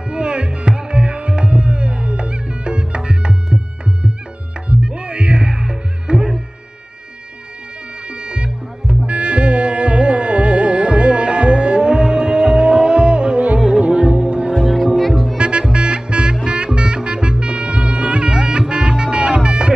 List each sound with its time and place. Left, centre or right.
0.1 s music: right
8.1 s music: right